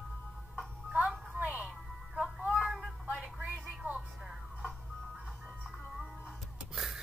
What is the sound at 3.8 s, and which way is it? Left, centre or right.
Music, right.